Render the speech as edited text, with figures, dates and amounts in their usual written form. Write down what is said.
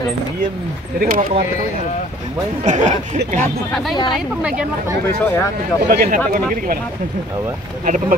Yang diem. Jadi kalau ke warteg Semuanya salah. Ada yang terakhir pembagian harta. Besok ya, pembagian harta gono gini gimana? Apa? Ada pembagian.